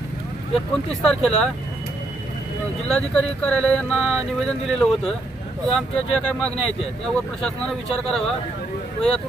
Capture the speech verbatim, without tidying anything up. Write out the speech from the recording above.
एकोणतीस तारखेला अ, जिल्हाधिकारी कार्यालय यांना निवेदन दिलेलं होतं की आमच्या ज्या काही मागण्या आहेत त्या, त्यावर प्रशासनानं विचार करावा व यातून.